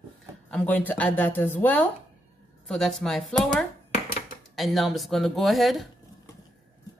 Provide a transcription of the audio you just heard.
I'm going to add that as well. So that's my flour. And now I'm just going to go ahead